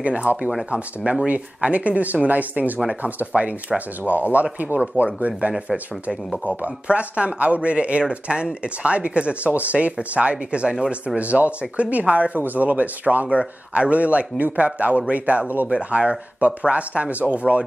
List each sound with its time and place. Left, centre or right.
0.0 s speech: right